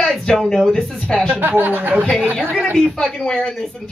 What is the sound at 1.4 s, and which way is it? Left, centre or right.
Speech, right.